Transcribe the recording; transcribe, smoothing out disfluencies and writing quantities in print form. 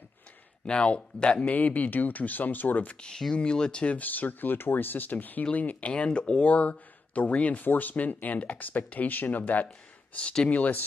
Now, that may be due to some sort of cumulative circulatory system healing and or the reinforcement and expectation of that stimulus.